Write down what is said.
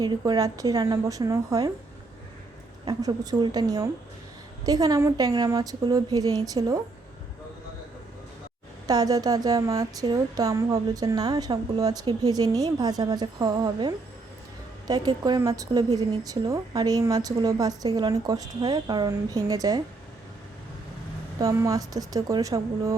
Ready করে রাত্রে রান্না বসানো হয়। এখন সব কিছু উল্টা নিয়ম। তো এখানে আমার ট্যাংরা মাছগুলো ভেজে নিচ্ছিল, তাজা তাজা মাছ ছিল। তো আম্মু ভাবলো যে না, সবগুলো আজকে ভেজে নিই, ভাজা ভাজা খাওয়া হবে। তো এক এক করে মাছগুলো ভেজে নিচ্ছিল। আর এই মাছগুলো ভাজতে গেলে অনেক কষ্ট হয়, কারণ ভেঙে যায়। তো আম্মু আস্তে আস্তে করে সবগুলো।